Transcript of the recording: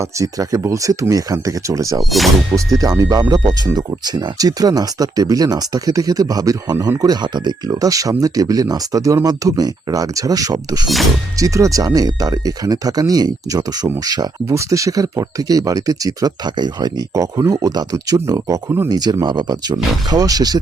চিত্রাকে বলছে, তুমি এখান থেকে চলে যাও, তোমার উপস্থিতি আমি বা আমরা পছন্দ করছি না। চিত্রা নাস্তার টেবিলে নাস্তা খেতে খেতে ভাবির হনহন করে হাঁটা দেখলো। তার সামনে টেবিলে নাস্তা দেওয়ার মাধ্যমে রাগ ঝাড়া শব্দ শুনল। চিত্রা জানে তার এখানে থাকা নিয়েই যত সমস্যা। বুঝতে শেখার পর থেকে এই বাড়িতে চিত্রার থাকাই হয়নি, কখনো ও দাদুর জন্য, কখনো নিজের মা বাবার জন্য। খাওয়া শেষে।